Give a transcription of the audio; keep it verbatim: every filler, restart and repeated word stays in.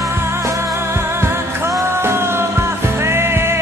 Bianco ma.